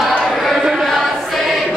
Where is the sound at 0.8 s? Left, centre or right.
Centre.